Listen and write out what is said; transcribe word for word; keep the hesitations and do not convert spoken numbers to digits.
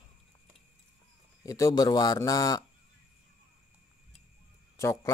Itu berwarna coklat.